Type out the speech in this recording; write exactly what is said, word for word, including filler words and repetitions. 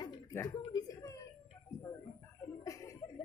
Ya.